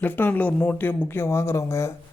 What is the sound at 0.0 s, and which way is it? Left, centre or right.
Speech, left.